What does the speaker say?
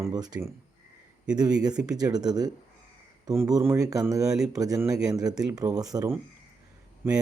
Composting. ഇത് വികസിപ്പിച്ചെടുത്തത് തുമ്പൂർമുഴി കന്നുകാലി പ്രജനന കേന്ദ്രത്തിൽ പ്രൊഫസറും.